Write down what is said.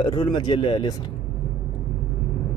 ال roulement ديال اليسار.